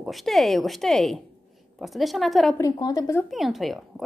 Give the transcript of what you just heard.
Gostei, eu gostei. Posso deixar natural por enquanto, depois eu pinto aí, ó.